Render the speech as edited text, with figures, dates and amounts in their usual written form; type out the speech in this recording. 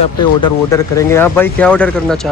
यहाँ पे ऑर्डर वॉर्डर करेंगे। आप भाई क्या ऑर्डर करना चाह